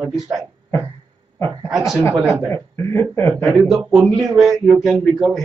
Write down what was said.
Style. As simple as that. That is the only way you can become.